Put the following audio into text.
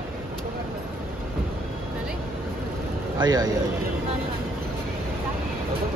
आइए आइए आइए।